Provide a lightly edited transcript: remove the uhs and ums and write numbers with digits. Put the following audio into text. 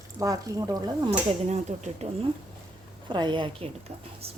ബാക്കിയും കൂടെ ഉള്ളത് നമുക്കിതിനകത്തോട്ടിട്ടൊന്ന് ഫ്രൈ ആക്കി എടുക്കാം.